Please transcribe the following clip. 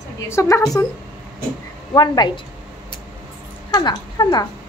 Swapna খাচোন, one byte খানা খানা।